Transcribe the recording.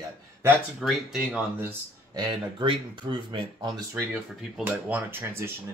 That's a great thing on this and a great improvement on this radio for people that want to transition.